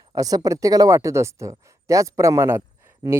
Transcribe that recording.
असं प्रत्येकाला वाटत असतं. त्याच प्रमाणात.